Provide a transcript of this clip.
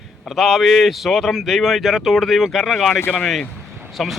കർത്താവേ സ്തോത്രം. ദൈവം, ഈ ജനത്തോട് ദൈവം കരുണ കാണിക്കണമേ.